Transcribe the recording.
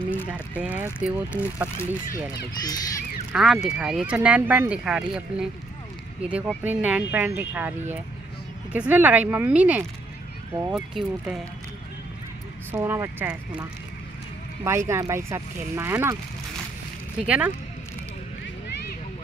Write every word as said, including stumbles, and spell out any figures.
Mummy घर पे है तो वो इतनी पतली सी है लड़की, हाथ दिखा रही है। अच्छा नैन पैंट दिखा रही है अपने, ये देखो अपनी नैन पैंट दिखा रही है। किसने लगाई? मम्मी ने। बहुत क्यूट है, सोना बच्चा है सोना। भाई कहाँ है? भाई के साथ खेलना है ना, ठीक है ना।